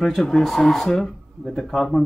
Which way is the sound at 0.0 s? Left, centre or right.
Centre.